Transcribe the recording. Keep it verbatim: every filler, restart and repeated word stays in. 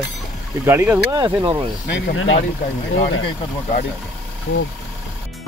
ये गाड़ी का धुआं है ऐसे नॉर्मल? नहीं नहीं, गाड़ी का ही है, गाड़ी का इतना धुआं गाड़ी।